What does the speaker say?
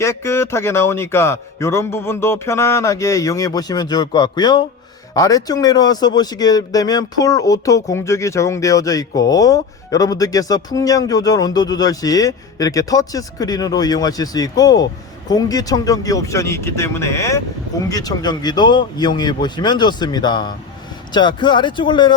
깨끗하게 나오니까 이런 부분도 편안하게 이용해 보시면 좋을 것 같고요. 아래쪽 내려와서 보시게 되면 풀 오토 공조기 적용되어져 있고, 여러분들께서 풍량 조절, 온도 조절 시 이렇게 터치 스크린으로 이용하실 수 있고, 공기청정기 옵션이 있기 때문에 공기청정기도 이용해 보시면 좋습니다. 자, 그 아래쪽을 내려